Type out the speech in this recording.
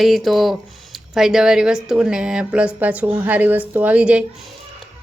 તો ફાયદાવાળી વસ્તુ ને પ્લસ પાછું સારી વસ્તુ આવી જાય.